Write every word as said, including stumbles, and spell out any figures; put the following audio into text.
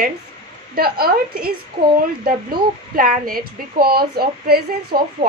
The earth is called the blue planet because of presence of water.